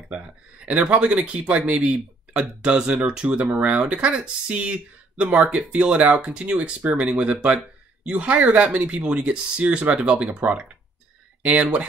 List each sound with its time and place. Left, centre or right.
0.1 s speech: right